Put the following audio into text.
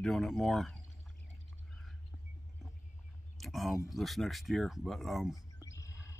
Doing it more this next year, but.